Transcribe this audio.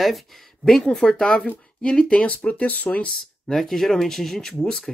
Bem confortável, e ele tem as proteções, né, que geralmente a gente busca.